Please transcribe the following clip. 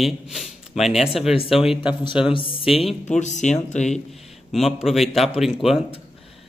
Mas nessa versão aí tá funcionando 100% aí. Vamos aproveitar por enquanto.